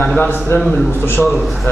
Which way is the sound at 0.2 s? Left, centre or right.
Left.